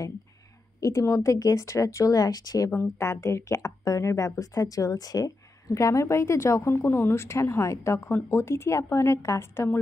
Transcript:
ইতিমধ্যে গেস্টরা চলে আসছে এবং তাদেরকে আপ্যায়নের ব্যবস্থা চলছে। গ্রামের বাড়িতে যখন কোনো অনুষ্ঠান হয় তখন অতিথি আপ্যায়নের কাজটা।